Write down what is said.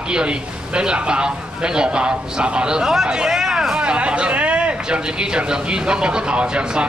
支予你，免6包，免5包，3包了，3包了，占一支，占两支，拢无骨头啊，占三。